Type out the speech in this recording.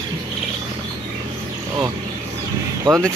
Oh. Kono.